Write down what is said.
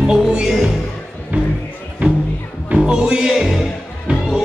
Oh yeah. Oh yeah.